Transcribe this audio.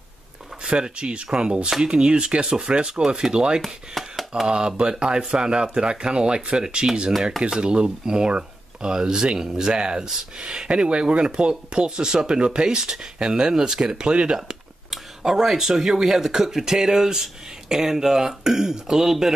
Feta cheese crumbles. You can use queso fresco if you'd like, but I found out that I kind of like feta cheese in there. It gives it a little more zing, zazz. Anyway, we're going to pulse this up into a paste, and then let's get it plated up. All right, so here we have the cooked potatoes and a little bit